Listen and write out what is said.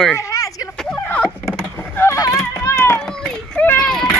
My hat's gonna fly off. Holy crap!